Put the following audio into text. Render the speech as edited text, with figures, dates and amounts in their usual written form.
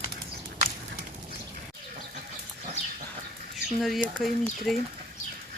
Şunları yakayım, bitireyim.